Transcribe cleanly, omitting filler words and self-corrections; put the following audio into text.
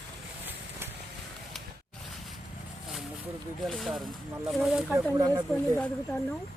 ముగ్గురు బిడ్డలు సార్. మళ్ళీ ఏదో కట్టం చేసుకొని బతుకుతున్నాం.